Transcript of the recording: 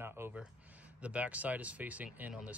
Not over. The back side is facing in on this.